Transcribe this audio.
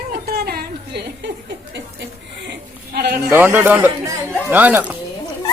Don't, don't, no, no.